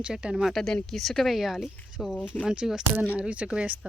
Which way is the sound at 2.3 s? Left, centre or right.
Left.